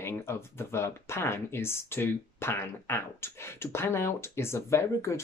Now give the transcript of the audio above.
Of the verb pan is to pan out. To pan out is a very good